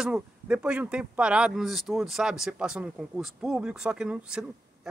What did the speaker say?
Depois de um tempo parado nos estudos, sabe? Você passou num concurso público, só que você não.